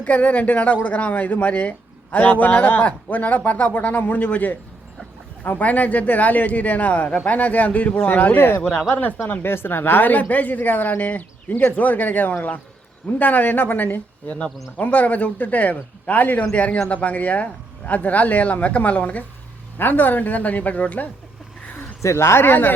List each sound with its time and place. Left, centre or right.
0.0 s speech: left
22.0 s speech: left